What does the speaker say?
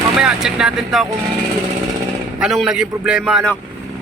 Mamaya check natin to kung anong naging problema, ano.